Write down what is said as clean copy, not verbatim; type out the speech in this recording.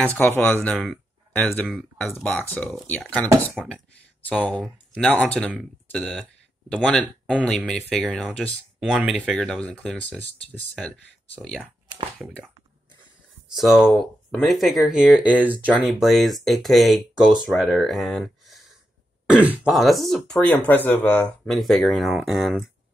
As colorful as the box. So yeah, kind of disappointment. So now onto the one and only minifigure, you know, just one minifigure that was included to this set. So yeah, here we go. So the minifigure here is Johnny Blaze, aka Ghost Rider, and wow, this is a pretty impressive minifigure, you know, and